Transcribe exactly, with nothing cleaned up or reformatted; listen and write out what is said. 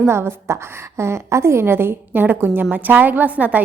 അവസ്ഥ. അത് കഴിഞ്ഞതേ ഞങ്ങളുടെ കുഞ്ഞമ്മ ചായ ഗ്ലാസ്സിനകത്ത്.